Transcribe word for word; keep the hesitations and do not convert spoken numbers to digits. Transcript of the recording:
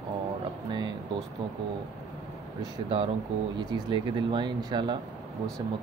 और अपने दोस्तों को, रिश्तेदारों को ये चीज़ लेके दिलवाएं, इंशाअल्लाह वो इससे।